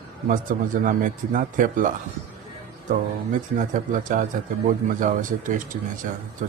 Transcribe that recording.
મસ્ત મજાના મેથીના થેપલા. તો મેથીના થેપલા ચા સાથે બહુ જ મજા આવે છે, ટેસ્ટીને ચા. તો.